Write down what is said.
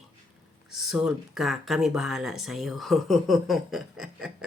Solve ka, kami bahala sa'yo.